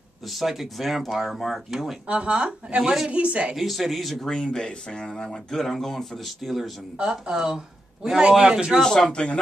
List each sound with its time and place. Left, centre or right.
0.2 s speech: centre
2.0 s speech: right
2.8 s a man's voice: centre
3.1 s speech: right
3.5 s speech: centre
7.0 s a man's voice: centre
8.8 s speech: centre